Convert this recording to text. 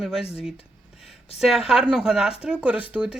і весь звіт. Все, гарного настрою, користуйтесь.